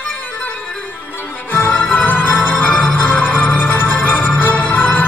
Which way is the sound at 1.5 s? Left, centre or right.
Left.